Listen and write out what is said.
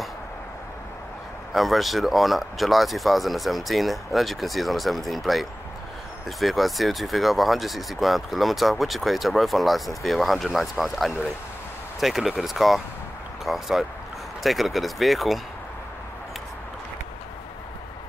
And registered on July 2017, and as you can see, it's on a 17 plate. This vehicle has CO2 figure of 160 grams per kilometre, which equates to a road fund license fee of £190 annually. Take a look at this take a look at this vehicle.